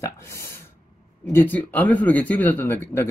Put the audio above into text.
た。雨降る月曜日だったんだけ